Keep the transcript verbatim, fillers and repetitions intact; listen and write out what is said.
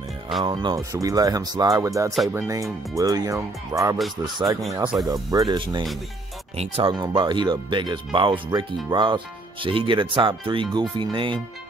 Man, I don't know. Should we let him slide with that type of name? William Roberts the second? That's like a British name. Ain't talking about he the biggest boss, Ricky Ross. Should he get a top three goofy name?